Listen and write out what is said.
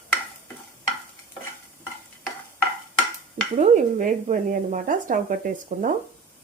ఇప్పుడు ఇవి వేగిపోయినాయి అనమాట. స్టవ్ కట్టేసుకుందాం.